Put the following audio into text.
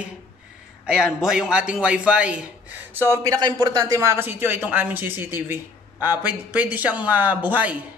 Ayan, buhay yung ating wifi. So, ang pinaka-importante mga kasityo ay itong aming CCTV. Pwede siyang buhay.